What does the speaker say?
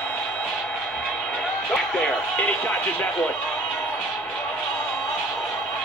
Back there, and he dodges that one.